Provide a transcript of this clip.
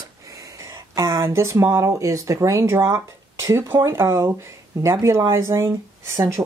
And this model is the Raindrop 2.0 Nebulizing Essential